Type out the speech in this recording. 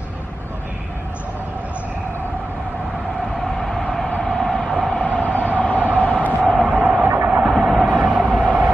お下がりください。